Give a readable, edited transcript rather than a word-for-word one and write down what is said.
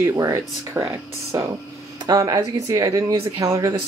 Where it's correct. So as you can see, I didn't use a calendar this